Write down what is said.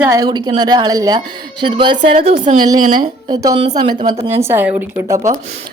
ചായ കുടിക്കുന്ന ഒരാളല്ല. പക്ഷെ ഇതുപോലെ ചില ദിവസങ്ങളിൽ ഇങ്ങനെ തോന്നുന്ന സമയത്ത് മാത്രം ഞാൻ ചായ കുടിക്കും കേട്ടോ. അപ്പോൾ